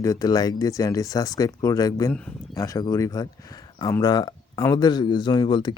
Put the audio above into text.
ভিডিওতে লাইক দিয়ে চ্যানেলটি সাবস্ক্রাইব করে রাখবেন। আশা করি ভাই আমরা আমাদের জমি বলতে।